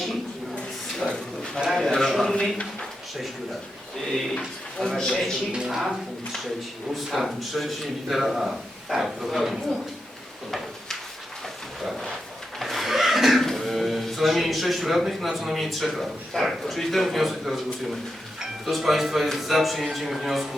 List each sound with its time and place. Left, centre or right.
1.0 s a sound: centre
1.7 s a man's voice: centre
2.3 s a man's voice: centre
3.9 s a man's voice: centre
5.1 s a man's voice: centre
5.5 s a man's voice: centre
11.8 s a sound: centre
18.6 s a man's voice: centre